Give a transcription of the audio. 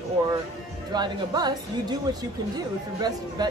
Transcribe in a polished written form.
Or driving a bus, you do what you can do. If your best bet